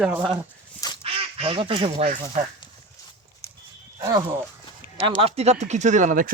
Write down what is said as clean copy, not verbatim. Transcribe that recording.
আবার ভয় করতেছে, ভয় ভয়। আর লাত্তি টাত্তি কিছু দিল না, দেখছো।